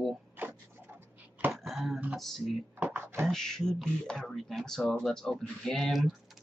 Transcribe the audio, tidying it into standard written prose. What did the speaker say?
And let's see, that should be everything. So let's open the game.